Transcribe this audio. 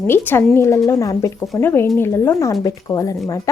చన్నీళ్ళల్లో నానబెట్టుకోకుండా వేడి నీళ్ళల్లో నానబెట్టుకోవాలన్నమాట.